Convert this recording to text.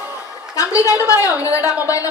Complete ആയിട്ട് പറയാമോ വിനോദേട്ടാ mobile?